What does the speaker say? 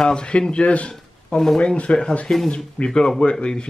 Has hinges on the wing, so it has hinges. You've got to work these. If